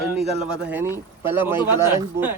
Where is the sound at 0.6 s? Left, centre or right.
Centre.